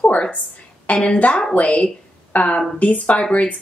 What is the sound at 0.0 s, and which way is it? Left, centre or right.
A woman's voice, left.